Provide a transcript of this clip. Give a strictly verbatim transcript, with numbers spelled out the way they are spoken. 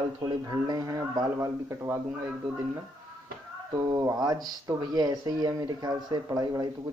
थोड़े बढ़ रहे हैं, बाल वाल भी कटवा दूंगा एक दो दिन में। तो आज तो भैया ऐसे ही है मेरे ख्याल से, पढ़ाई वढ़ाई तो कुछ।